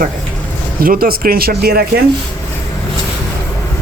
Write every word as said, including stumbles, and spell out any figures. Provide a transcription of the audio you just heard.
দ্রুত স্ক্রিনশট দিয়ে রাখেন।